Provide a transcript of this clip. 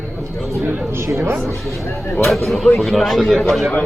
Vardır. Bugün açtı dediler.